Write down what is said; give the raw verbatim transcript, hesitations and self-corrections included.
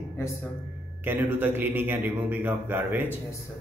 Yes, sir. Can you do the cleaning and removing of garbage? Yes, sir.